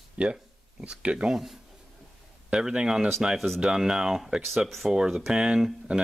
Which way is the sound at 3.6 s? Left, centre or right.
Centre.